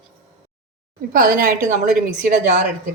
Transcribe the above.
ഇപ്പോൾ അതിനായിട്ട് നമ്മളൊരു മിക്സിയുടെ ജാർ എടുത്തിട്ട്.